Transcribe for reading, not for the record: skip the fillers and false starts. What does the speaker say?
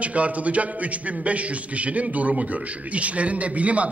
Çıkartılacak 3500 kişinin durumu görüşülecek. İçlerinde bilim